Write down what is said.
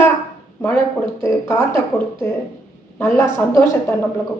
மழை கொடுத்து காற்றை கொடுத்து நல்லா சந்தோஷத்தை நம்மளுக்கு.